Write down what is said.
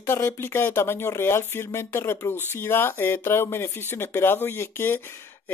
Esta réplica de tamaño real fielmente reproducida trae un beneficio inesperado, y es que